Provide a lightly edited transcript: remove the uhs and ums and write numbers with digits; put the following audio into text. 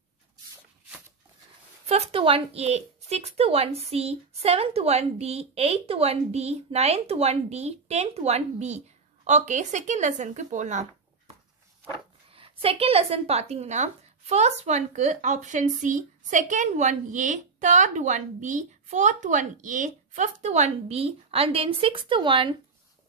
Fifth one A, sixth one C, seventh one D, eighth one D, ninth one D, 10th one B. Okay, second லெசனுக்கு போகலாம். Second lesson பார்த்தீங்கன்னா first ஒன்க்கு option C, second one A, third one B, fourth one A, fifth one B and then sixth one.